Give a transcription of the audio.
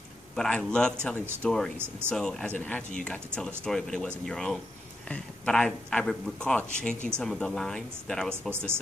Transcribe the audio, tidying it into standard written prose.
But I love telling stories, and so as an actor, you got to tell a story, but it wasn't your own. But I recall changing some of the lines that I was supposed to say.